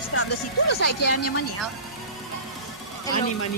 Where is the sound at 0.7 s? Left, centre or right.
Left.